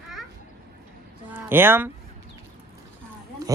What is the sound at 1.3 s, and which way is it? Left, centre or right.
Speech, centre.